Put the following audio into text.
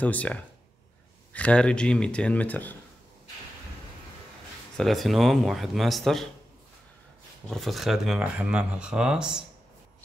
توسعة خارجي 200 متر، 3 نوم، 1 ماستر، غرفة خادمة مع حمامها الخاص.